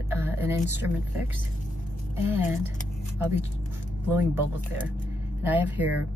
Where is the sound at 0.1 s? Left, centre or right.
Centre.